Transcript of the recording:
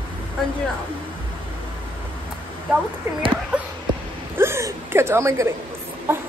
And you know, y'all look at the mirror. Catch all my good angles.